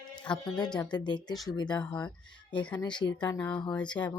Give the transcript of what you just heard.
আপনাদের যাতে দেখতে সুবিধা হয়। এখানে সিরকা নেওয়া হয়েছে এবং।